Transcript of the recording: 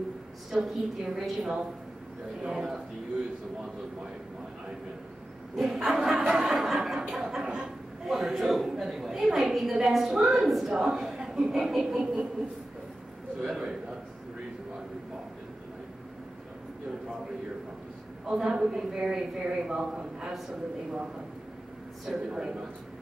Still keep the original. Yeah, you don't have to use the ones with my I'm in. One or two, anyway. They might be the best ones, Don. So anyway, that's the reason why we popped in tonight. So you'll probably hear from us. Oh, that would be very, very welcome. Absolutely welcome. Thank you very Certainly. much.